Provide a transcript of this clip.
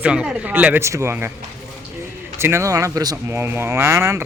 வாங்க. இல்லை, வச்சுட்டு போவாங்க. சின்னதும் வேணாம், பெருசும் வேணான்ற.